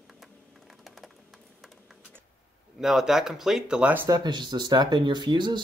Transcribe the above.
Now with that complete, the last step is just to snap in your fuses.